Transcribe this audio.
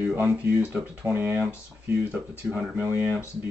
Unfused up to 20 amps, fused up to 200 milliamps,